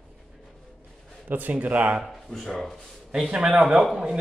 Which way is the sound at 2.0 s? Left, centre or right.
Centre.